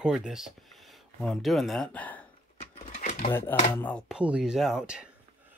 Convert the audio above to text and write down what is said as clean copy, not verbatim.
Record this while I'm doing that, but I'll pull these out.